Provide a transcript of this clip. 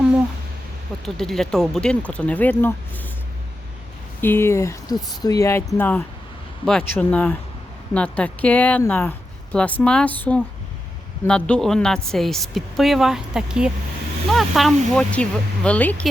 От туди для того будинку, то не видно. І тут стоять бачу, на таке, на пластмасу, на цей з-під пива такі. Ну, а там оті великі.